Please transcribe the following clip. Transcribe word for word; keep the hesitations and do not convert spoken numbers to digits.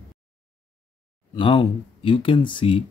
Now you can see.